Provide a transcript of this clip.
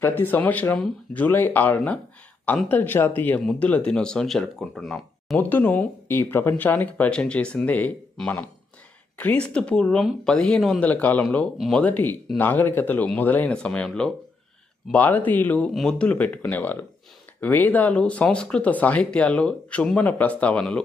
ప్రతి సంవత్సరం జూలై 6న అంతర్జాతీయ ముద్దుల దినోత్సవం జరుపుకుంటున్నాం. ముద్దును ఈ ప్రపంచానికి పరిచయం చేసిందే మనం. క్రీస్తు పూర్వం 1500 కాలంలో మొదటి నాగరికతలు మొదలైన సమయంలో భారతీయులు ముద్దులు పెట్టుకునేవారు. వేదాలు, సంస్కృత సాహిత్యాల్లో చుంబన ప్రస్తావనలు.